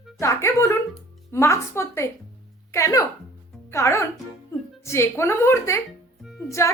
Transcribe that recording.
তাকে বলুন মাস্ক পরতে। কেন? কারণ যে কোনো মুহূর্তে যা।